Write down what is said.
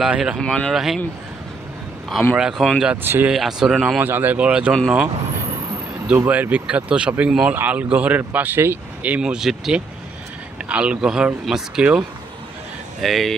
রহমান রহিম। আমরা এখন যাচ্ছি আসরের নামাজ আদায় করার জন্য দুবাইয়ের বিখ্যাত শপিং মল আল গহরের পাশেই এই মসজিদটি, আল গহর মস্কিও। এই।